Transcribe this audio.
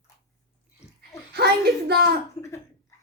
Hangisi daha?